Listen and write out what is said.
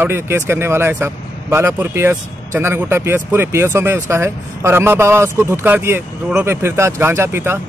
Case करने वाला है साहब। बालापुर PS, Chandragutta PS, पूरे PSO में उसका है। और अम्मा बाबा उसको धुतकार दिए, रोडों पे फिरता, गांजा पीता।